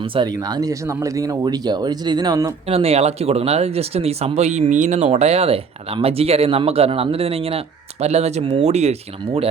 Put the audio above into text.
സംസാരിക്കുന്നത്. അതിനുശേഷം നമ്മളിതിങ്ങനെ ഒഴിക്കുക. ഒഴിച്ചിട്ട് ഇതിനെ ഒന്ന് ഇങ്ങനെ ഒന്ന് ഇളക്കി കൊടുക്കണം. അത് ജസ്റ്റ് ഈ സംഭവം ഈ മീനൊന്ന് ഉടയാതെ, അത് അമ്മച്ചിക്ക് അറിയാം, നമുക്കറിയണം. അന്നേരം ഇതിനെ ഇങ്ങനെ വല്ലതെന്ന് വെച്ച് മൂടി കഴിക്കണം. മൂടി.